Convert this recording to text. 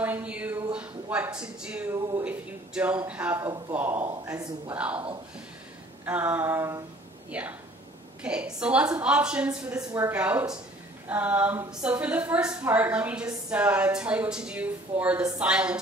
You what to do if you don't have a ball as well. Yeah. Okay, so lots of options for this workout. So for the first part, let me just tell you what to do for the silent